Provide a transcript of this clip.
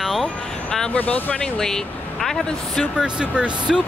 We're both running late. I have a super, super, super